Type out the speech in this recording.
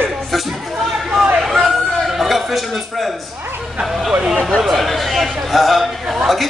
I've got fisherman's friends. What are you gonna do about it? I'll give